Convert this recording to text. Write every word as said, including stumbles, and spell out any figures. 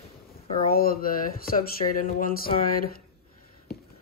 or all of the substrate into one side.